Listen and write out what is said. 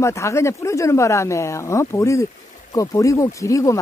막 다 그냥 뿌려주는 바람에, 보리고 길이고.